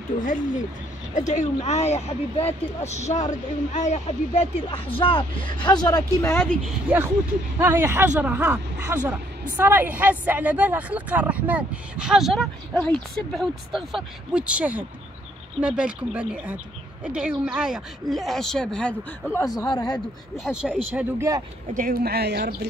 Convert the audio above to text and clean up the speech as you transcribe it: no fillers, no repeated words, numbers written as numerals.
تهلل. ادعيوا معايا حبيباتي الأشجار، ادعيوا معايا حبيباتي الأحجار. حجره كيما هذه يا اخوتي، ها هي حجره، ها حجره بس راهي حاسه على بالها خلقها الرحمن، حجره راهي تسبح وتستغفر وتشهد، ما بالكم بني آدم. ادعيوا معايا الأعشاب هذو، الأزهار هذو، الحشائش هذو كاع، ادعيوا معايا رب.